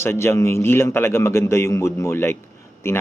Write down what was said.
Sadyang hindi lang talaga maganda yung mood mo, like.